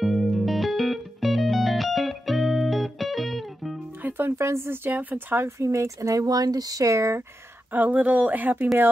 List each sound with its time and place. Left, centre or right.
0.0 s music: centre
4.0 s music: right
4.4 s speech: right
4.9 s speech: right
5.4 s speech: right
7.7 s speech: right